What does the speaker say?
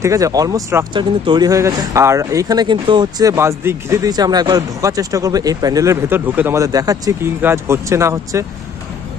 ঠিক আছে, almost structure কিন্তু তৈরি হয়ে গেছে। আর এইখানে কিন্তু হচ্ছে বাঁশ দিয়ে ঘিরে দিয়েছে। আমরা একবার ঢোকার চেষ্টা করবো এই প্যান্ডেলের ভেতর ঢুকে তোমাদের দেখাচ্ছি কি কাজ হচ্ছে না হচ্ছে।